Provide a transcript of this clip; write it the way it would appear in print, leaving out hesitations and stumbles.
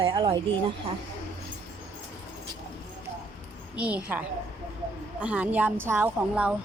อร่อยดีนะคะ นี่ค่ะ อาหารยามเช้าของเรา